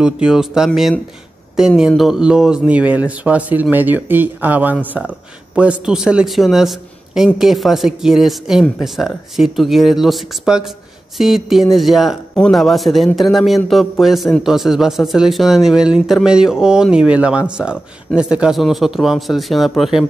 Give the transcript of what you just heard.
Glúteos, también teniendo los niveles fácil, medio y avanzado. Pues tú seleccionas en qué fase quieres empezar. Si tú quieres los six packs, si tienes ya una base de entrenamiento, pues entonces vas a seleccionar nivel intermedio o nivel avanzado. En este caso nosotros vamos a seleccionar, por ejemplo,